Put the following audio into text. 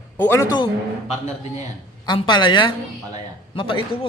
O ano to? Partner din niya yan. Ampalaya? Palaya. Mapait to, boss.